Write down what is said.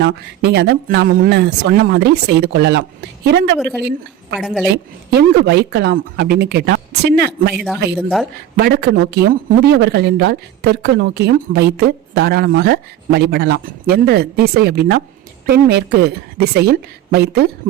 நீங்க அதை நாம முன்ன சொன்ன மாதிரி செய்து கொள்ளலாம். இறந்தவர்களின் படங்களை எங்கு வைக்கலாம் அப்படின்னு கேட்டா, சின்ன வயதாக இருந்தால் வடக்கு நோக்கியும், முதியவர்கள் என்றால் தெற்கு நோக்கியும் வைத்து தாராளமாக வழிபடலாம். எந்த திசை அப்படின்னா தென்மேற்கு திசையில் வைத்து.